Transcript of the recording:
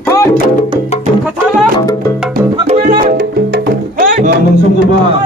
Mongsonggipa.